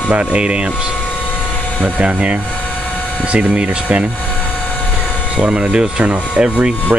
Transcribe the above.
About 8 amps. Look down here. You see the meter spinning. So what I'm going to do is turn off every breaker.